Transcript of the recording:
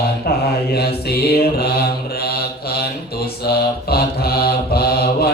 atthāya sīlaṃ rakkhantu sabbadā,